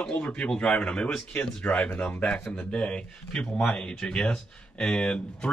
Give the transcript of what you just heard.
Older people driving them. It was kids driving them back in the day. People my age, I guess. And